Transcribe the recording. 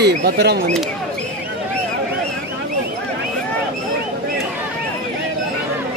భద్రం అని.